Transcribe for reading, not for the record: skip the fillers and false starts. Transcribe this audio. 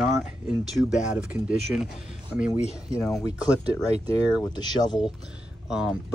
Not in too bad of condition. I mean, we clipped it right there with the shovel. But